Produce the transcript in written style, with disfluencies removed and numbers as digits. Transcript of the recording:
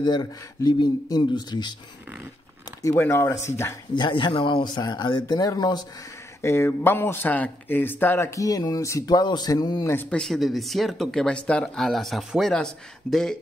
Living Industries. Y bueno, ahora sí, ya no vamos a detenernos. Vamos a estar aquí situados en una especie de desierto que va a estar a las afueras de